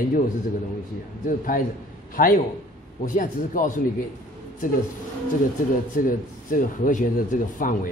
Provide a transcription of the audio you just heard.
研究的是这个东西啊，这个拍子。还有，我现在只是告诉你给这个和弦的这个范围。